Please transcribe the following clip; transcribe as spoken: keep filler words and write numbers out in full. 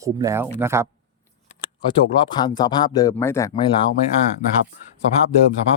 คุ้มแล้วนะครับ กระจกรอบคันสภาพเดิมไม่แตกไม่ร้าวไม่อ้านะครับ สภาพเดิมสภาพ